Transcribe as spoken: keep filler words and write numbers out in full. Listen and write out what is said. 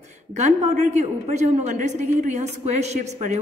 Gun powder के ऊपर जब हम लोग अंदर से देखेंगे तो यहाँ स्क्वायर शेप्स पड़े।